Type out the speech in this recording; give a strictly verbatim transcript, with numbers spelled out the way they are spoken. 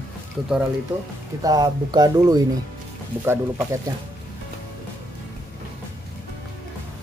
Tutorial itu kita buka dulu ini, buka dulu paketnya.